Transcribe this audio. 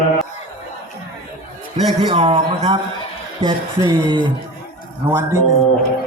เลขที่ออกนะครับ 74รางวัลที่หนึ่ง